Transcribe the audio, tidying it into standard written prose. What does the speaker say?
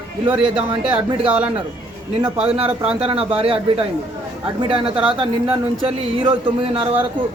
Delivery చేద్దామంటే admit కావాలన్నారు. నిన్న 10:30 ప్రాంతాన నా భార్య అడ్మిట్ అయింది. అడ్మిట్ అయిన తర్వాత నిన్న నుంచి వెళ్ళి ఈరోజు 9:30 వరకు.